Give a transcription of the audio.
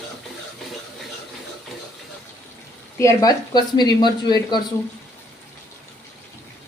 ત્યારબાદ કશ્મીરી મરચું એડ કરશું.